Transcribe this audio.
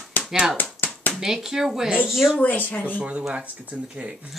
Now, make your wish. Make your wish, honey. Before the wax gets in the cake.